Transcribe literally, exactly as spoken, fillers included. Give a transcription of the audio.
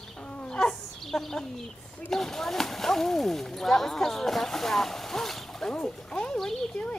Oh, sweet. We don't want to. Oh, that was because of the muskrat. Oh. Hey, what are you doing?